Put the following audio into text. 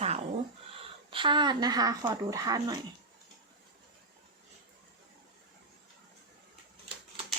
าร์ ธาตุนะคะ ขอดูธาตุหน่อย